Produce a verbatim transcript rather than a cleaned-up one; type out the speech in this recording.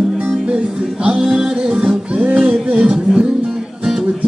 सितारे लपेटे हुए।